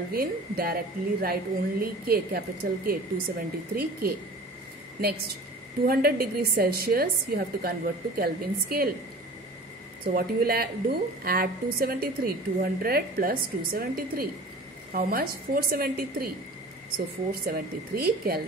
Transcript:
Directly write only K, capital K, 273 K. Next, 200 degrees Celsius you have to convert to Kelvin scale. So what you will do? Add 273, 200 plus 273. How much? 473. So 473 Kelvin.